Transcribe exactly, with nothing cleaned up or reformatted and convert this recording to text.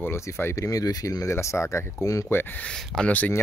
Ti fai i primi due film della saga che comunque hanno segnato.